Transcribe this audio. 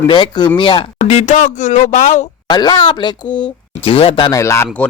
แรกคือเมีย คนที่สองคือลูกบ่าว หลาบเลยกู เชื่อตาในล้านคน